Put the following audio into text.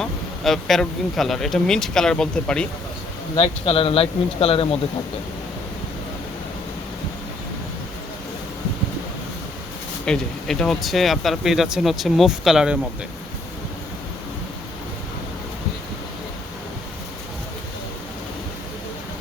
Parrot green colour, এটা mint colour বলতে পারি, light colour, light mint কালারের মধ্যে থাকবে। এই যে এটা হচ্ছে আপনারা পেয়ে যাচ্ছেন হচ্ছে মুভ কালারের মধ্যে।